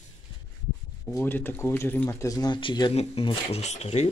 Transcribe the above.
Ovdje također imate znači jednu prostoriju.